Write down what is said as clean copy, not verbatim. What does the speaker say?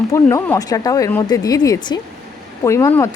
সম্পূর্ণ মশলাটাও এর মধ্যে দিয়ে দিয়েছি। পরিমাণ মতো।